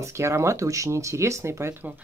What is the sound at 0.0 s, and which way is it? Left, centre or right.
Speech, right.